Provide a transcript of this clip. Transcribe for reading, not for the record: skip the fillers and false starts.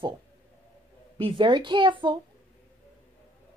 Be very careful.